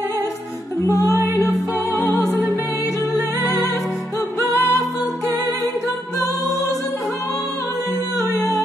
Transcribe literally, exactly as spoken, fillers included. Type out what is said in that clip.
The minor falls and the major lifts, the baffled king composing hallelujah.